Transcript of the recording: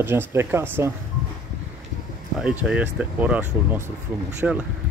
Mergem spre casă. Aici este orașul nostru frumușel.